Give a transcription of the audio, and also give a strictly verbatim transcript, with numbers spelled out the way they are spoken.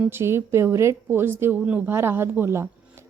ची favourite pose देऊन उभा राहत बोलला.